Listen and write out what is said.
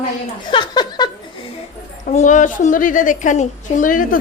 সুন্দরীরে দেখানি, সুন্দরীরে তো।